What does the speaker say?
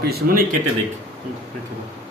পিসিমণি কেটে দেখ।